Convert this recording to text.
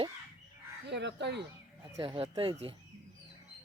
हे रताळी. अच्छा, रताळीची.